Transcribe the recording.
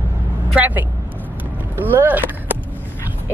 Tramping. Look.